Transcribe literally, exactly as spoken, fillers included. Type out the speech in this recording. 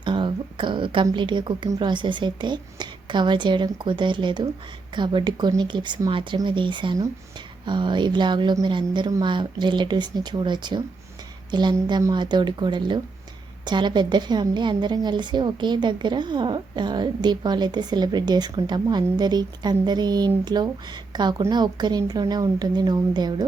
కంప్లీట్గా cooking process అయితే cover చేయడం కుదరలేదు కాబట్టి కొన్ని క్లిప్స్ మాత్రమే తీశాను. ఈ వ్లాగ్లో మీరు అందరూ మా రిలేటివ్స్ని చూడొచ్చు. వీళ్ళంతా మా తోడికోడళ్ళు. చాలా పెద్ద ఫ్యామిలీ. అందరం కలిసి ఒకే దగ్గర దీపావళి అయితే సెలబ్రేట్ చేసుకుంటాము. అందరి అందరి ఇంట్లో కాకుండా ఒక్కరింట్లోనే ఉంటుంది నోము దేవుడు.